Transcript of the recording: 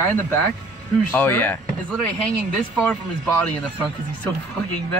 Guy in the back whose shirt is literally hanging this far from his body in the front because he's so fucking mad.